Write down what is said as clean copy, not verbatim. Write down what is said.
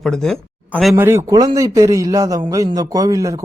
அதே மாதிரி குழந்தை பேரு இல்லாதவங்க இந்த கோவிலில் இருக்க.